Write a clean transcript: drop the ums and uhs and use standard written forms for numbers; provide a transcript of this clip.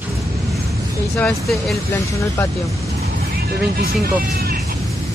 Y ahí se va el planchón al patio. El 25.